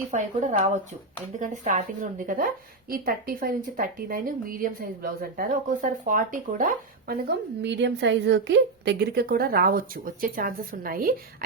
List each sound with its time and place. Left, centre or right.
0.1 s a woman's voice: right
7.6 s a woman's voice: right